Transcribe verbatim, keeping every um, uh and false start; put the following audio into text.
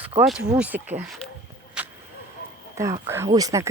Вусики. Так, ось на.